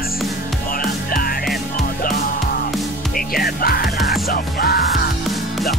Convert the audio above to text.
Mola andar en moto y quemar la sofá. Los